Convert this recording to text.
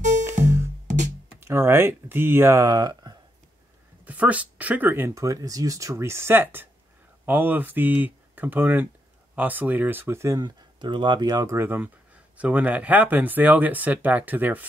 All right, the first trigger input is used to reset all of the component oscillators within the Relabi algorithm. So when that happens, they all get set back to their